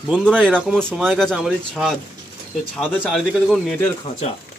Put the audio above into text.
বন্ধুরা এরকমও সময় গেছে আমার এই ছাদ, তো ছাদে চারিদিকে দেখুন নেটের খাঁচা।